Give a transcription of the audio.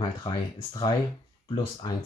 Mal 3 ist 3, plus 1.